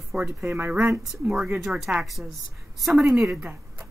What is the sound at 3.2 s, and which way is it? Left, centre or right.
Speech, centre.